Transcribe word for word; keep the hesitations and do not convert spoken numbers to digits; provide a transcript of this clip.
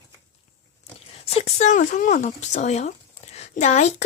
색상은 상관없어요. 근데 아이.